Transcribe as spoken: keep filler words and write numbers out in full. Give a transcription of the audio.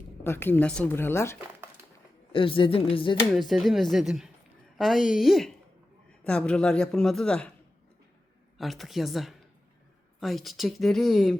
Bakayım nasıl buralar. Özledim, özledim, özledim, özledim. Ay, daha buralar yapılmadı da. Artık yaza. Ay çiçeklerim.